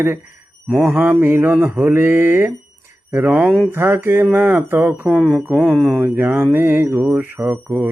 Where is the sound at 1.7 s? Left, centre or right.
Right.